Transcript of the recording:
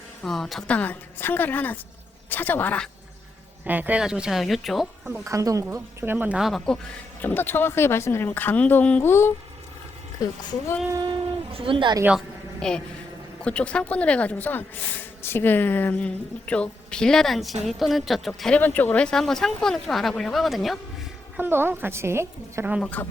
적당한 상가를 하나 찾아와라. 네, 그래가지고 제가 이쪽 한번 강동구 쪽에 한번 나와봤고, 좀 더 정확하게 말씀드리면 강동구 그 구분다리역, 예, 그쪽 상권을 해가지고선 지금 이쪽 빌라단지 또는 저쪽 대리변 쪽으로 해서 한번 상권을 좀 알아보려고 하거든요. 한번 같이 저랑 한번.